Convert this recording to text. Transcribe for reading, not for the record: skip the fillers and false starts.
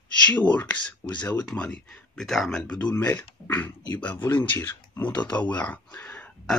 She works without money، بتعمل بدون مال، يبقى volunteer متطوعة.